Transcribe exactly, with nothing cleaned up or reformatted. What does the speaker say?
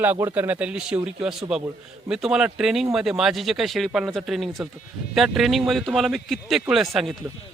लागवड करण्यात आलेली शेवरी किंवा सुबाबूळ. मी तुम्हाला ट्रेनिंगमध्ये, माझे जे काही शेळीपालनाचं ट्रेनिंग चालतं, त्या ट्रेनिंगमध्ये तुम्हाला मी कित्येक वेळेस सांगितलं.